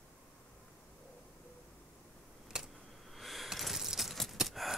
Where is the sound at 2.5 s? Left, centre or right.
Centre.